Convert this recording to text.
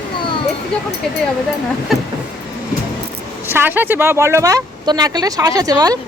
এসছি যখন খেতে হবে, তাই না? শ্বাস আছে বাবা, বলো বা, তোর নারকেলের শ্বাস আছে বল।